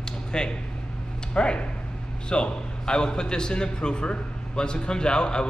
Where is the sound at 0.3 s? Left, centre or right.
Left.